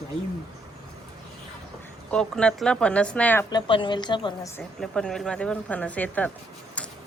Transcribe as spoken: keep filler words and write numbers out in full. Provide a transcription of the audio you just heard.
कोकणातला फणस नाही, आपल्या पनवेलचा फणस आहे. आपल्या पनवेलमध्ये पण फणस येतात.